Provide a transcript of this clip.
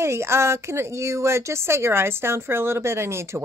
Hey, can you just set your eyes down for a little bit? I need to